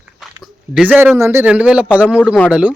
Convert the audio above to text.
Dzire ఉందండి, 2013 model.